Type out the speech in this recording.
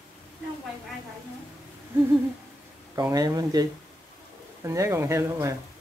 Nó không quay của ai quay nữa. Còn em anh chị, anh nhớ còn em luôn mà.